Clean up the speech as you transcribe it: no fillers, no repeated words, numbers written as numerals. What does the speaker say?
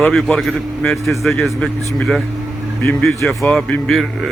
Arabayı park edip merkezde gezmek için bile bin bir cefa, bin bir.